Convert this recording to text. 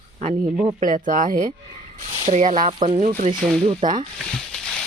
आणि हे भोपळ्याचं आहे, तर याला आपण न्यूट्रिशन देऊता.